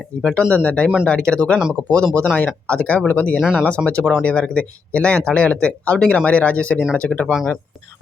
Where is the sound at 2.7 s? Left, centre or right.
Left.